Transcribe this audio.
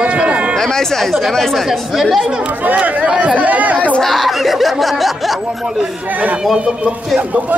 That my size, that my size. One more lady. Look, look, look.